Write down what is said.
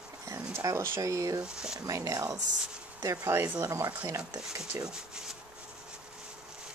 And I will show you my nails. There probably is a little more cleanup that could do.